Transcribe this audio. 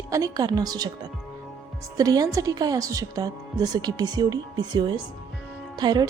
अनेक कारणं असू शकतात. स्त्रियांसाठी काय असू शकतात, जसं की PCOD, PCOS, thyroid.